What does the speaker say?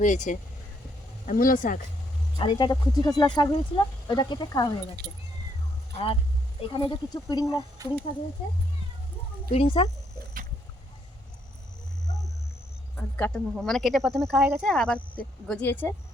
হয়েছে। আর মূলো শাক, আর এটা একটা খুচি খসলা শাক হয়েছিল, ওটা কেটে খাওয়া হয়ে গেছে। আর এখানে যে কিছু পিড়িং শাক হয়েছে, পিড়িং শাক আর কাটা মানে কেটে প্রথমে খাওয়া হয়ে গেছে, আবার গজিয়েছে।